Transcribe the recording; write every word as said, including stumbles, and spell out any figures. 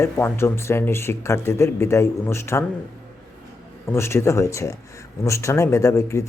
পঞ্চম শ্রেণীর শিক্ষার্থীদের বিদায় অনুষ্ঠান অনুষ্ঠিত হয়েছে। অনুষ্ঠানে মেধাবী কৃতি।